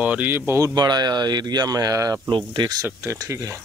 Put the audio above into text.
और ये बहुत बड़ा एरिया में है, आप लोग देख सकते हैं, ठीक है।